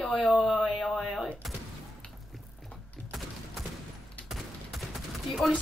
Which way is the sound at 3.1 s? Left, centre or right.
Centre.